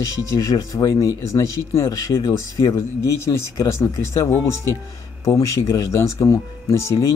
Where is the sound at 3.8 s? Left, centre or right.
Left.